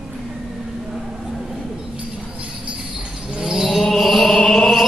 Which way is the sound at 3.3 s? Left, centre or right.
Centre.